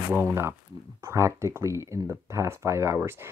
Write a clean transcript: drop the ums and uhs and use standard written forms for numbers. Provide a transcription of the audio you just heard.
Blown up practically in the past 5 hours.